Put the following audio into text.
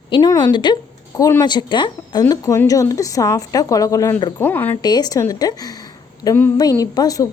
இன்னொன்று வந்துட்டு கூழ்மா சக்கை. அது வந்து கொஞ்சம் வந்துட்டு சாஃப்டாக கொல கொலன்னு இருக்கும். ஆனால் டேஸ்ட் வந்துட்டு ரொம்ப இனிப்பாக.